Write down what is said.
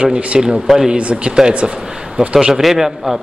У них сильно упали из-за китайцев. Но в то же время